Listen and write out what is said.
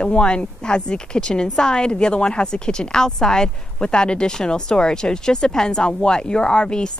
One has the kitchen inside, the other one has the kitchen outside with that additional storage. So it just depends on what your RV